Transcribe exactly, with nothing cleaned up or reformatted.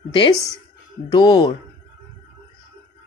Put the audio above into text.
This door.